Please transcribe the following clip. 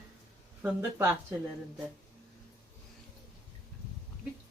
Fındık bahçelerinde.